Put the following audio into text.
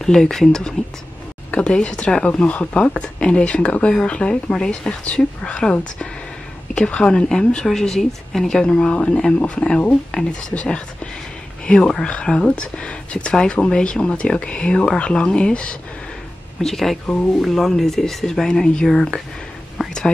Leuk vind of niet. Ik had deze trui ook nog gepakt. En deze vind ik ook wel heel erg leuk. Maar deze is echt super groot. Ik heb gewoon een M zoals je ziet. En ik heb normaal een M of een L. En dit is dus echt heel erg groot. Dus ik twijfel een beetje omdat hij ook heel erg lang is. Moet je kijken hoe lang dit is. Het is bijna een jurk. Maar ik twijfel.